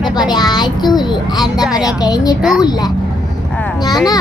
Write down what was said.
എന്താ പറയാ, ആയിട്ടൂല്ല, എന്താ പറയാ, കഴിഞ്ഞിട്ടുമില്ല. ഞാൻ.